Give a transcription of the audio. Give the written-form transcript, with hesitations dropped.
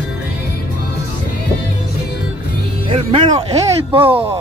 El mero Able.